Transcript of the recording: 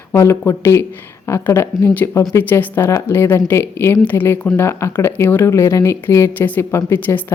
వాళ్ళు కొట్టి అక్కడ నుంచి పంపించేస్తారా, లేదంటే ఏం తెలియకుండా అక్కడ ఎవరూ లేరని క్రియేట్ చేసి పంపించేస్తారా?